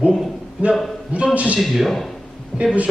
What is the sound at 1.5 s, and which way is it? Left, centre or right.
A man's voice, centre.